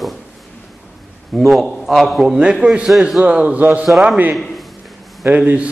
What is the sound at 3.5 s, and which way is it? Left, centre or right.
Speech, right.